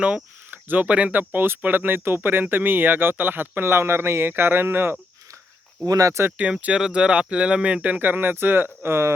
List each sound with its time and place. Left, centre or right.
0.5 s speech: right
1.3 s speech: right
5.8 s speech: right
6.7 s speech: centre; by 9.0 s right